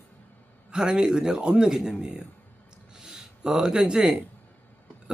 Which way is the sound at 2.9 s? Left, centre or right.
Centre.